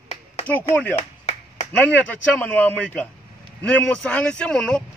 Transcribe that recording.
Tũkũlya, na nyie ta chairman wa mũika, nĩmũsaanĩsye mũno.